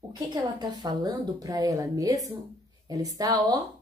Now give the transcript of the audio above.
O que que ela está falando para ela mesma? Ela está, ó,